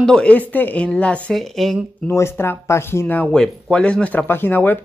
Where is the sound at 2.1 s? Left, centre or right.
Left.